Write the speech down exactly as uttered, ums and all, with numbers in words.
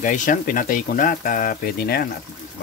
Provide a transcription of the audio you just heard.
Guys, yan, pinatay ko na at uh, pwede na yan. At